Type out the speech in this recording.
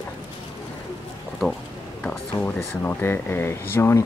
ことだそうですので、非常に。